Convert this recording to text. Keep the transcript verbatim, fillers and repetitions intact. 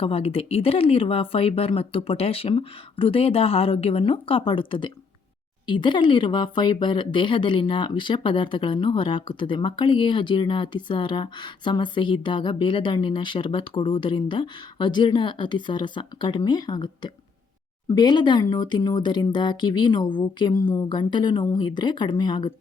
ವಾಗಿದೆ. ಇದರಲ್ಲಿರುವ ಫೈಬರ್ ಮತ್ತು ಪೊಟ್ಯಾಸಿಯಂ ಹೃದಯದ ಆರೋಗ್ಯವನ್ನು ಕಾಪಾಡುತ್ತದೆ. ಇದರಲ್ಲಿರುವ ಫೈಬರ್ ದೇಹದಲ್ಲಿನ ವಿಷ ಪದಾರ್ಥಗಳನ್ನು ಹೊರಹಾಕುತ್ತದೆ. ಮಕ್ಕಳಿಗೆ ಅಜೀರ್ಣ, ಅತಿಸಾರ ಸಮಸ್ಯೆ ಇದ್ದಾಗ ಬೇಲದ ಹಣ್ಣಿನ ಶರ್ಬತ್ ಕೊಡುವುದರಿಂದ ಅಜೀರ್ಣ, ಅತಿಸಾರ ಸ ಕಡಿಮೆ ಆಗುತ್ತೆ. ಬೇಲದ ಹಣ್ಣು ತಿನ್ನುವುದರಿಂದ ಕಿವಿ ನೋವು, ಕೆಮ್ಮು, ಗಂಟಲು ನೋವು ಇದ್ದರೆ ಕಡಿಮೆ ಆಗುತ್ತೆ.